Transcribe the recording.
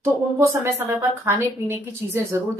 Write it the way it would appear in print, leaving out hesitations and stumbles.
तो उनको समय समय पर खाने पीने की चीजें जरूर।